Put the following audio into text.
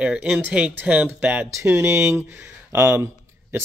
Air intake temp, bad tuning. It's